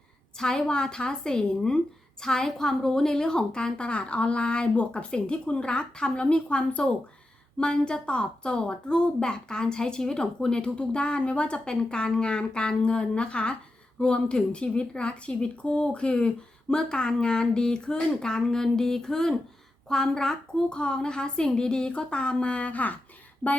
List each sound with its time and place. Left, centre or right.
0.3 s a woman's voice: centre; by 23.0 s left